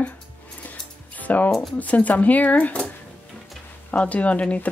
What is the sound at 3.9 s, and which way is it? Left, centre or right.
Speech, left.